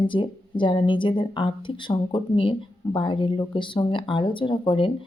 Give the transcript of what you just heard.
যে যারা নিজেদের আর্থিক সংকট নিয়ে বাইরের লোকের সঙ্গে আলোচনা করেন।